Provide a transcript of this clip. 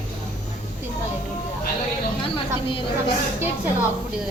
ತಿನ್ನಲ್ಲ. ನಾನು ಮಾಡ್ತೀನಿ. ಬಿಸ್ಕೆಟ್ಸ್ ಏನೋ ಹಾಕ್ಬಿಟ್ಟಿದ್ದಾರೆ.